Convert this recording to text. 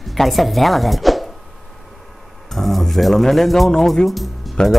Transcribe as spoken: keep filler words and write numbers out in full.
Cara, isso é vela, velho. Ah, vela não é legal não, viu? Pega.